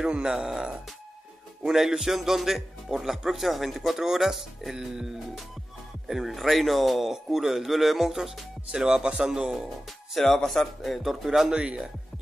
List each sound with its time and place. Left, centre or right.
0.0 s speech: centre
10.1 s speech: centre
11.0 s speech: centre
11.5 s speech: right